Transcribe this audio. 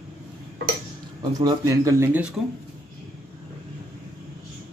और थोड़ा प्लेन कर लेंगे इसको।